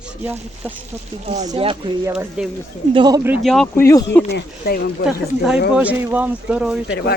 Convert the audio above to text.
Ягідка 150. Дякую, я вас дивлюся. Добре, дякую. Ціни. Дай вам Боже здоров'я. Дай Боже і вам здоров'ячко.